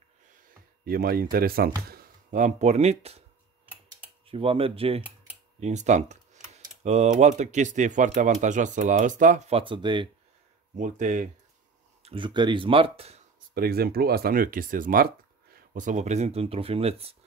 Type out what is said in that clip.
E mai interesant. Am pornit și va merge instant. O altă chestie foarte avantajoasă la ăsta față de multe jucării smart, spre exemplu, asta nu e o chestie smart, o să vă prezint într-un filmuleț.